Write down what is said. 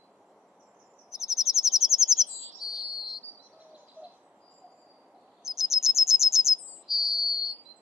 (no speech)